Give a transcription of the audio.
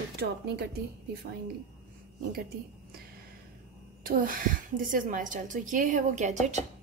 Chop नहीं करती, refine नहीं करती। तो this is my style. तो ये है वो गैजेट।